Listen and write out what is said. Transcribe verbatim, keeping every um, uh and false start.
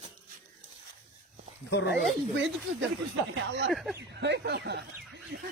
ধরো।